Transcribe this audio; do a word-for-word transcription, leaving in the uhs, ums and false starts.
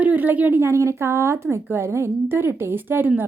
ഒരു ഉരുളയ്ക്ക് വേണ്ടി ഞാനിങ്ങനെ കാത്തു നിൽക്കുമായിരുന്നു. എന്തൊരു ടേസ്റ്റായിരുന്നു.